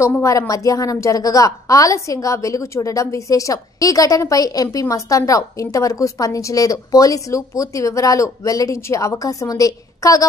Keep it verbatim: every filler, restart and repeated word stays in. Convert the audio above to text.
సోమవారం మధ్యాహ్నం జరగగా ఆలస్యంగా వెలుగు చూడడం విశేషం. ఈ ఘటనపై ఎంపీ మస్తాన్ రావు ఇంతవరకు స్పందించలేదు. పోలీసులు పూర్తి వివరాలు వెల్లడించే అవకాశం ఉంది. కాగా.